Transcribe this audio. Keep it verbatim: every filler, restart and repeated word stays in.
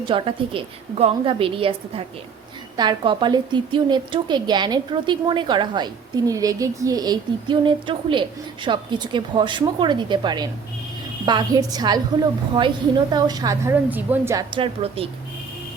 জটা থেকে গঙ্গা বেরিয়ে আসতে থাকে। তার কপালে তৃতীয় নেত্রকে জ্ঞানের প্রতীক মনে করা হয়। তিনি রেগে গিয়ে এই তৃতীয় নেত্র খুলে সব কিছুকে ভস্ম করে দিতে পারেন। বাঘের ছাল হলো ভয়হীনতা ও সাধারণ জীবনযাত্রার প্রতীক।